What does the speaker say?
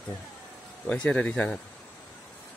Tuh. WC ada di sana tuh.